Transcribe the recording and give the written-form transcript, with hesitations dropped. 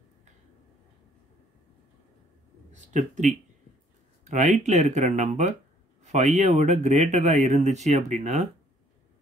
Step 3, ரைட்டில் இருக்கிற number 5ஐ விட கிரேட்டராக இருந்துச்சு அப்படின்னா.